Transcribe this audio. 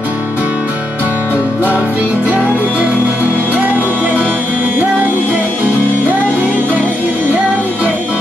A lovely day. Lovely day, lovely day, lovely day, lovely day.